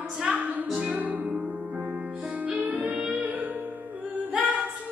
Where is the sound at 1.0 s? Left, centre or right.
Right.